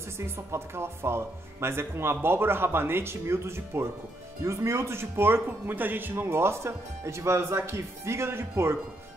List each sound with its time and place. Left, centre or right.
0.2 s a man's voice: right